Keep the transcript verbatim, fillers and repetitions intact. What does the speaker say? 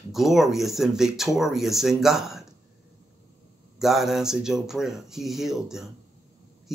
glorious and victorious in God. God answered your prayer. He healed them.